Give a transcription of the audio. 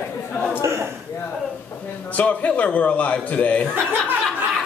So if Hitler were alive today,